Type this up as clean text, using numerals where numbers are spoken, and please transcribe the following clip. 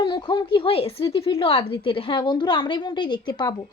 মুখোমুখি হয়ে স্মৃতি ফিরল আদ্রিতের। হ্যাঁ বন্ধুরা, আমরা এমনটাই দেখতে পাবো।